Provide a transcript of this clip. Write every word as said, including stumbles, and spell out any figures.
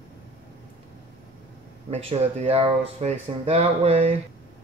Make sure that the arrow is facing that way.